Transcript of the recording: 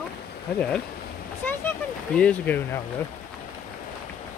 I did. Years ago now though.